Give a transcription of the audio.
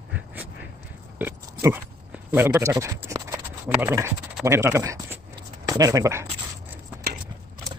Ooh. One hand, not.